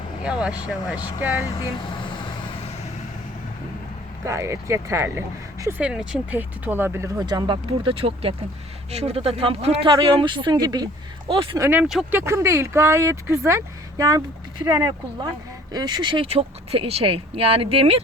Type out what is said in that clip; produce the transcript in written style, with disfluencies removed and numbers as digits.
Yavaş yavaş geldim. Gayet yeterli. Şu senin için tehdit olabilir hocam. Bak burada çok yakın. Şurada da tam kurtarıyormuşsun gibi. Olsun, önemli, çok yakın değil. Gayet güzel. Yani bu frene kullan. Şu şey çok şey yani demir.